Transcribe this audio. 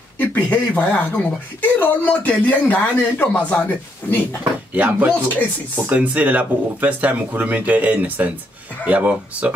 I-behavior yakhe, ngoba i-role model yengane yentombazane unina. In most cases. Uqinisile lapho, first time ukhuluma into ene sense, yabo, so.